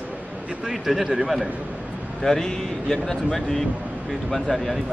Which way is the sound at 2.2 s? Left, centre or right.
Centre.